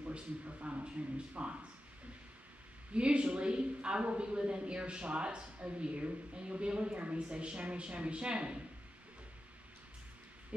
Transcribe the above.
Reinforcing her final trained response. Usually, I will be within earshot of you, and you'll be able to hear me say, show me, show me, show me.